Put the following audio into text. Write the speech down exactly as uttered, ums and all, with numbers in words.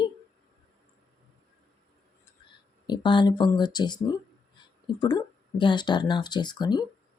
ఈ పాలు పొంగొచ్చేసి ఇప్పుడు gas turn off చేసుకొని.